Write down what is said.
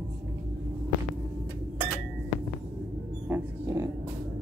That's cute.